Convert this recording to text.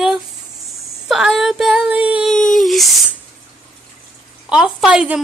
Firebellies! All five of them.